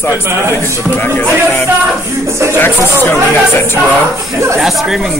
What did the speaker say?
Sucks with the back air that time. Jaxus is gonna win that set 2-0. Jack screaming.